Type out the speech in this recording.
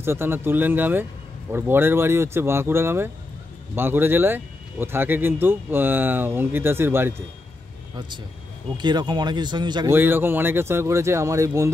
থানা তুললেন গ্রামে। ওর বরের বাড়ি হচ্ছে বাঁকুড়া গ্রামে, বাঁকুড়া জেলায়। ও থাকে কিন্তু অঙ্কিত দাসের বাড়িতে। আচ্ছা, ও কি এরকম অনেকের সঙ্গে চাকরি? ও এইরকম অনেকের সঙ্গে করেছে। আমার এই বন্ধু।